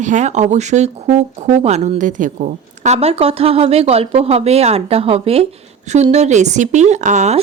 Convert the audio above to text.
হ্যাঁ, অবশ্যই খুব খুব আনন্দে থেকো। আবার কথা হবে, গল্প হবে, আড্ডা হবে, সুন্দর রেসিপি আর।